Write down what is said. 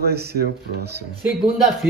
Vai ser o próximo? Segunda-feira.